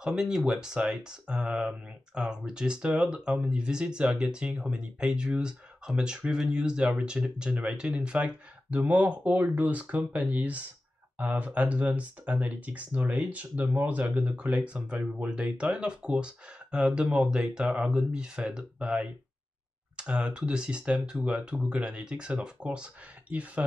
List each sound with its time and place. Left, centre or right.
0.0 s speech: centre